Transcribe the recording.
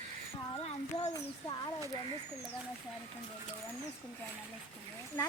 நான் அஞ்சாவது முடிச்சுட்டு ஆறாவது எந்த ஸ்கூலில் தாங்க சார் இருக்குன்னு தெரியல. எந்த ஸ்கூல் சார் நல்ல ஸ்கூலு?